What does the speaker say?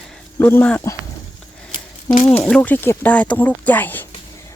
ลุ้นมาก นี่ลูกที่เก็บได้ต้องลูกใหญ่